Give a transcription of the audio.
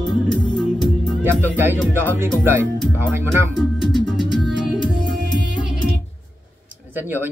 Tem chống cháy dùng cho âm ly cục đẩy, bảo hành 1 năm. Rất nhiều anh.